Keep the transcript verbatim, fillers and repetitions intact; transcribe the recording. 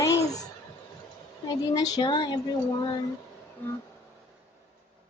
Guys, ready na siya, everyone. Mm.